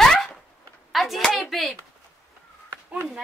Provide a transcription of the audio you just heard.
Ati hey babe. Una.